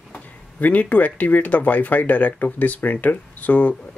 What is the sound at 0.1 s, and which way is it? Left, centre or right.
Speech, left.